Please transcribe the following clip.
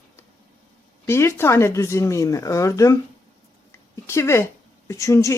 Bir tane düz ilmeğimi ördüm. 2 ve 3.